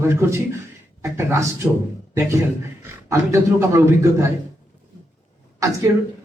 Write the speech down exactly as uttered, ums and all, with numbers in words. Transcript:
প্রকাশ করছি। একটা রাষ্ট্র দেখেন, আমি যতটুকু আমার অভিজ্ঞতায় আজকের।